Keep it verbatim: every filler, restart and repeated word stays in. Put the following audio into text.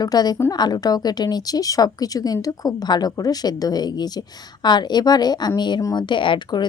আলুটা দেখুন, আলুটাও কেটে নিচ্ছি। সব কিছু কিন্তু খুব ভালো করে সেদ্ধ হয়ে গিয়েছে। আর এবারে আমি এর মধ্যে অ্যাড করে।